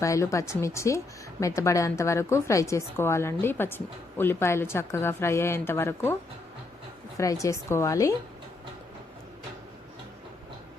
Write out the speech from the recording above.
ఉల్లిపాయలు, పచ్చిమిర్చి మెత్తబడేంత వరకు ఫ్రై చేసుకోవాలండి. ఉల్లిపాయలు చక్కగా ఫ్రై అయ్యేంత వరకు ఫ్రై చేసుకోవాలి.